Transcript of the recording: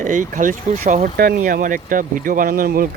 এই খালিশপুর শহরটা নিয়ে আমার একটা ভিডিও বানানোর মূল